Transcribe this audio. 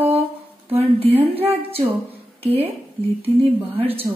પણ ધ્યાન રાખજો કે લીટીની બહાર જવું.